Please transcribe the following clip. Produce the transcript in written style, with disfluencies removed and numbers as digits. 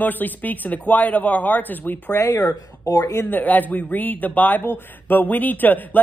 Mostly speaks in the quiet of our hearts as we pray or as we read the Bible. But we need to let